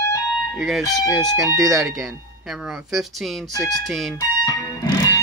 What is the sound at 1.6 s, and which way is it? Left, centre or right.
Speech, centre.